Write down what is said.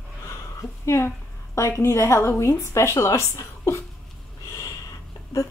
Yeah, like need a Halloween special or so. The